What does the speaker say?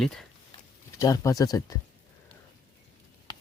चार पाचच आहेत.